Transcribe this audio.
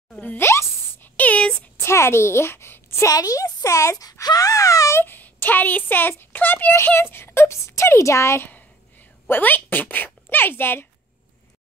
This is Teddy. Teddy says, hi. Teddy says, clap your hands. Oops, Teddy died. Wait, wait. Now he's dead.